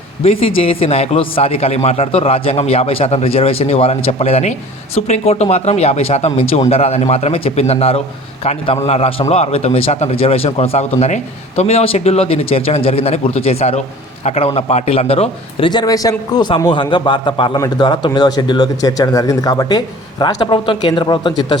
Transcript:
BC JAC నాయకులు సాదిక్ అలీ మాట్లాడుతూ రాజ్యాంగం 50% రిజర్వేషన్ ఇవ్వాలని చెప్పలేదని, సుప్రీంకోర్టు మాత్రం 50% మించి ఉండరాదని మాత్రమే చెప్పిందన్నారు. కానీ తమిళనాడు రాష్ట్రంలో 69% రిజర్వేషన్ కొనసాగుతుందని, 9వ షెడ్యూల్లో దీన్ని చేర్చడం జరిగిందని గుర్తు చేశారు. అక్కడ ఉన్న పార్టీలందరూ రిజర్వేషన్కు సమూహంగా భారత పార్లమెంటు ద్వారా 9వ షెడ్యూల్లోకి చేర్చడం జరిగింది. కాబట్టి రాష్ట్ర ప్రభుత్వం, కేంద్ర ప్రభుత్వం చిత్త